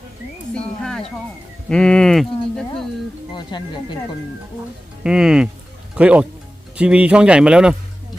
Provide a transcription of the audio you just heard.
สี่ห้าช่อง อืม ทีนี้ก็คือ ก็ฉันเป็นคน อืม เคยออกทีวีช่องใหญ่มาแล้วเนอะ